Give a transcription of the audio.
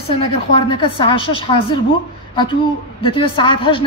ئەگەر خواردنەکە سەعات 6 حازر بوو، ئەتوو دەتەوێت سەعات 8.